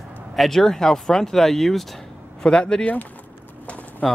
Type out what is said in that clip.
Edger out front that I used for that video.